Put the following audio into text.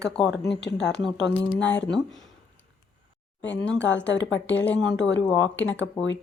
കുറഞ്ഞിട്ടുണ്ടായിരുന്നു കേട്ടോ, നിന്നായിരുന്നു. അപ്പോൾ എന്നും കാലത്ത് അവർ പട്ടികളെയും കൊണ്ട് ഒരു വാക്കിനൊക്കെ പോയിട്ട്.